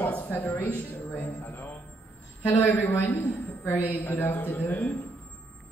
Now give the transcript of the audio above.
Federation. Hello everyone, very good afternoon.